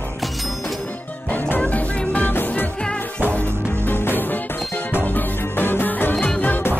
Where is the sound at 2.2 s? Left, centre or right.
Left.